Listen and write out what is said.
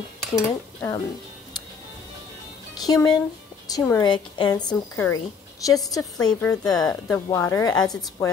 Cumin, turmeric, and some curry, just to flavor the water as it's boiling.